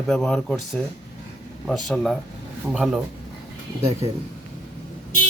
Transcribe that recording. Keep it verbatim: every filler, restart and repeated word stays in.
ব্যবহার করছে, মার্শাল্লাহ ভালো। দেখেন।